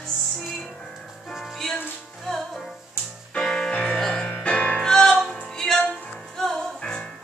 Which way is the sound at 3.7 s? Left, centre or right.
Left.